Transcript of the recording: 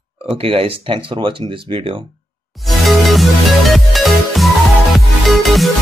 Okay guys, thanks for watching this video.